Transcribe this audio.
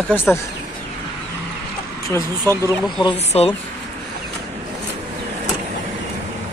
Arkadaşlar, kümesimizin son durumu, horozu sağalım.